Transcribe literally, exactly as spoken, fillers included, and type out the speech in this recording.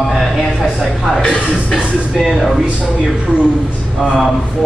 Uh, antipsychotic. This, is, this has been a recently approved um,